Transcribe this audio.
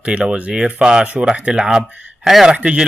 لوزير. فشو راح تلعب؟ هي راح تيجي.